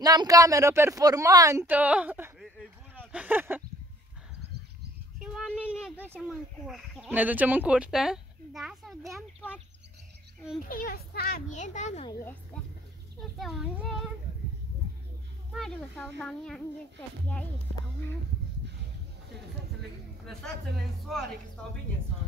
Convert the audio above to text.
N-am cameră performantă. Și oamenii ne ducem în curte. Ne ducem în curte? Da, să vedem poate un pic o sabie, dar nu este. Este un lemn. Marius sau Damian este pe aici sau nu? Lăsați-le în soare, că stau bine în soare.